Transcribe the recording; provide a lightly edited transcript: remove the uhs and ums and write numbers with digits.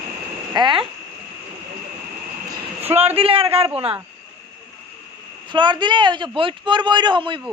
হ্যাঁ, ফ্লোর দিলে আর গাড়বো না, ফ্লোর দিলে ওই যে বইট পড়বো ওইরকম হইব।